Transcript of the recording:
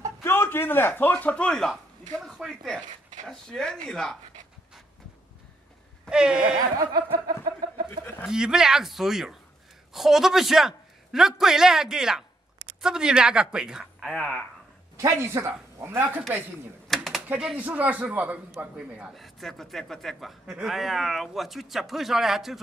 标准的嘞，从吃住了。你看那个坏蛋，还学你了。哎，你们两个损友，好都不学，人鬼来还给了，这么你们两个鬼看？哎呀，看你吃的，我们俩可关心你了。看见你受伤时候，都给你把鬼买下来。再过再过再过！哎呀，我就接碰上了，还整出。